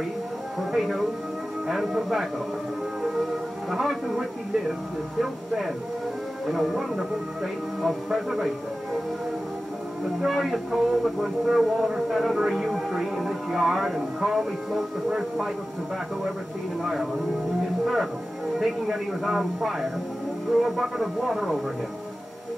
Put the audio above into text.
Potatoes, and tobacco. The house in which he lived is still standing in a wonderful state of preservation. The story is told that when Sir Walter sat under a yew tree in this yard and calmly smoked the first pipe of tobacco ever seen in Ireland, his servant, thinking that he was on fire, threw a bucket of water over him.